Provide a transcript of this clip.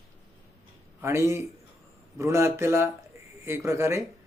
आणि भ्रूणहत्येला एक प्रकारे.